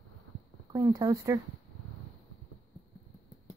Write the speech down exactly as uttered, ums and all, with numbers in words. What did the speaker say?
Clean toaster.